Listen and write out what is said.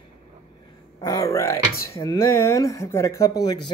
All right, and then I've got a couple examples.